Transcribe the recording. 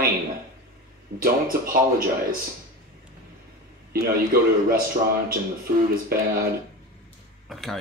Don't apologize. You know, you go to a restaurant and the food is bad. Okay.